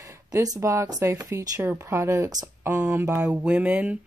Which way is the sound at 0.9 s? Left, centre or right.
Right.